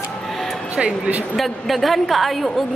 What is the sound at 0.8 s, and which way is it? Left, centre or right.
Speech, centre.